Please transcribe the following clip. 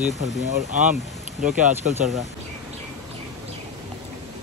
फल भी हैं और आम जो कि आजकल चल रहा है।